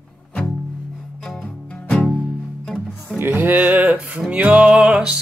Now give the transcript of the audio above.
You hid from your